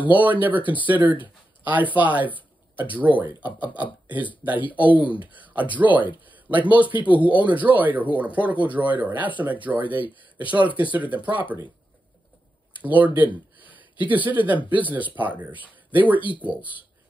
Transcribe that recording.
Lorne never considered I-5 a droid, that he owned a droid. Like most people who own a droid or who own a protocol droid or an astromech droid, they sort of considered them property. Lorne didn't. He considered them business partners. They were equals.